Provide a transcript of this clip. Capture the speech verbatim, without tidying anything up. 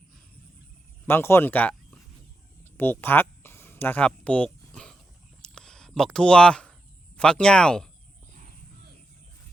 บางคนกะ ปลูกผักนะครับ ปลูก บักทั่ว ฟักยาว